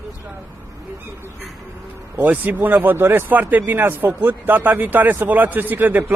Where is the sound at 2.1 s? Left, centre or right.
Right.